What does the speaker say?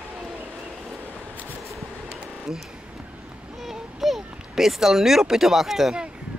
Peet zit al een uur op u te wachten.